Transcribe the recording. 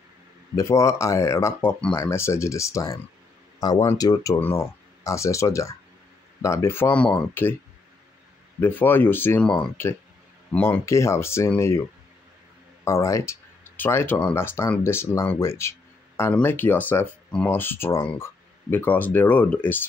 Before I wrap up my message this time, I want you to know, as a soldier, that before you see monkey, monkey have seen you. All right? Try to understand this language and make yourself more strong, because the road is